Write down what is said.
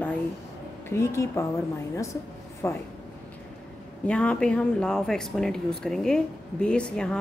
3 की पावर -5। यहाँ पे हम law of exponent use करेंगे। बेस यहाँ।